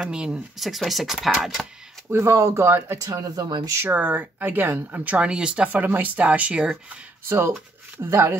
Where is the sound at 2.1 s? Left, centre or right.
Right.